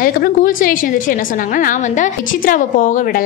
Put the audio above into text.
அதுக்கப்புறம் கூல் சுரேஷ் எந்திரிச்சு என்ன சொன்னாங்கன்னா, நான் வந்து விசித்ராவை போக விடலை.